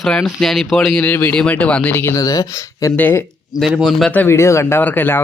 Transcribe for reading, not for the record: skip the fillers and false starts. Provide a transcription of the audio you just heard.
Friends, ഞാനിപ്പോൾ ഇങ്ങനെ ഒരു വീഡിയോയുമായിട്ട് വന്നിരിക്കുന്നത് എന്റെ ഇതിന് മുൻപത്തെ വീഡിയോ കണ്ടവർക്ക്.